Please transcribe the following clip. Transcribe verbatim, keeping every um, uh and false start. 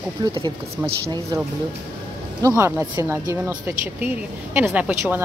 Куплю, такий смачний зроблю. Ну, гарна ціна, дев'яносто чотири. Я не знаю, по чому вона.